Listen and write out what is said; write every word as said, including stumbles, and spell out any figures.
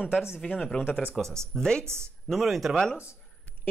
Preguntar, si se fijan, me pregunta tres cosas. Dates, número de intervalos.